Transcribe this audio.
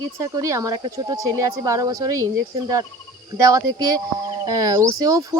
চিকিৎসা করি। আমার একটা ছোট ছেলে আছে 12 বছরের, ইঞ্জেকশন দেওয়া থেকে সেও।